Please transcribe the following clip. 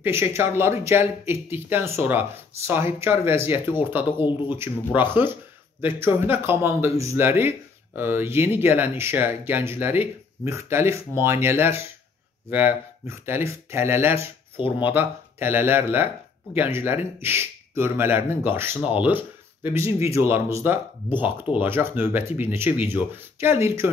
Peşəkarları cəlb etdikdən sonra sahibkar vəziyyəti ortada olduğu kimi buraxır və köhnə komanda üzvləri yeni gələn işə gəncləri müxtəlif maneələr və müxtəlif tələlər formada tələlərlə bu gənclərin iş görmələrinin qarşısını alır və bizim videolarımızda bu haqda olacaq növbəti bir neçə video. Gəlin ilk.